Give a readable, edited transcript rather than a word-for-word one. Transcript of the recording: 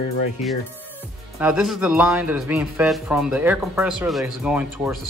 Right here. Now this is the line that is being fed from the air compressor that is going towards the